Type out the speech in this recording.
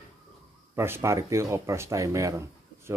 First parity o first timer. So